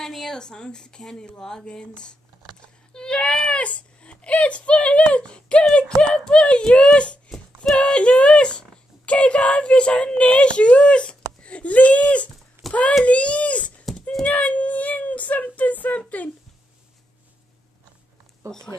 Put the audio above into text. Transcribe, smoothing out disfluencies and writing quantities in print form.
Any other songs to Kenny Loggins? Yes! It's for you! Gonna keep use for loose! Kick off your Sunday shoes! Please! Police! Something something. Okay.